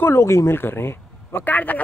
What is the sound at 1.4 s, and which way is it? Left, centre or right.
Speech, left.